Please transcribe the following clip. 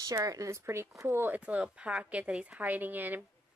Shirt, and it's pretty cool. It's a little pocket that he's hiding in.